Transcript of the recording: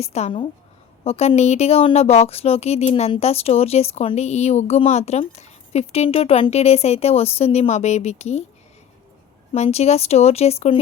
ఇస్తాను. ఒక నీట్గా ఉన్న బాక్స్లోకి దీన్ని అంతా స్టోర్ చేసుకోండి. ఈ ఉగ్గు మాత్రం 15 to 20 days అయితే వస్తుంది మా బేబీకి. మంచిగా స్టోర్ చేసుకుంటే.